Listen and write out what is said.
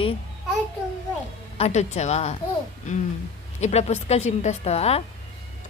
అటు వచ్చావా? ఇప్పుడు ఆ పుస్తకాలు చింపేస్తావా?